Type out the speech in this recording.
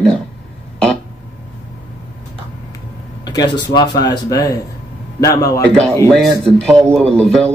Now. I guess this Wi-Fi is bad. Not my Wi-Fi. I got Lance and Pablo and Lavelle.